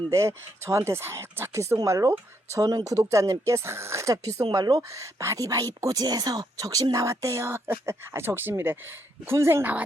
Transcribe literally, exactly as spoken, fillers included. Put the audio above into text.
근데 저한테 살짝 귓속말로, 저는 구독자님께 살짝 귓속말로 마디바 잎꽂이에서 적심 나왔대요. 아, 적심이래. 군생 나왔.